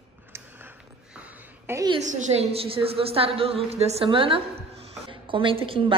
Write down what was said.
É isso, gente. Vocês gostaram do look da semana? Comenta aqui embaixo.